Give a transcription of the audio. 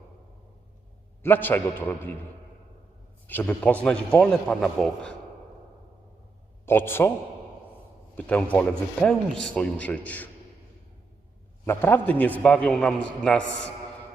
Dlaczego to robili? Żeby poznać wolę Pana Boga. Po co? By tę wolę wypełnić w swoim życiu. Naprawdę nie zbawią nas.